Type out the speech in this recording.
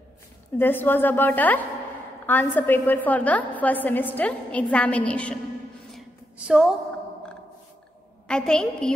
This was about our answer paper for the first semester examination. So I think you